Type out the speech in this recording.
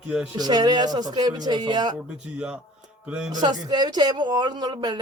Share ചെയ്യുക, subscribe ചെയ്യുക. Support ചെയ്യുക. പിന്നെ സബ്സ്ക്രൈബ് ചെയ്യുമ്പോൾ ഓൾ എന്നുള്ള ബെൽ.